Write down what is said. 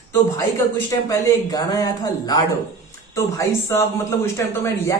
तो भाई का कुछ टाइम पहले एक गाना आया था लाडो। तो भाई साहब मतलब उस टाइम तो मैं रिएक्ट